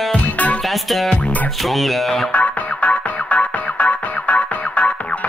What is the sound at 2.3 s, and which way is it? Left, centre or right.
Music, left.